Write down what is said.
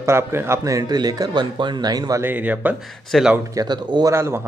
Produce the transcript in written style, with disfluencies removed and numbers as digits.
पर आपने एंट्री लेकर 1.9 वाले एरिया पर सेल आउट किया था। तो ओवरऑल वहाँ।